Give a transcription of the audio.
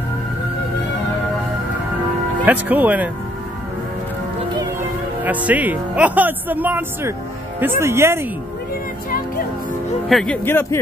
That's cool, isn't it? Look at the Yeti. I see. Oh, it's the monster. It's the Yeti. We didn't attack us. Here, get up here.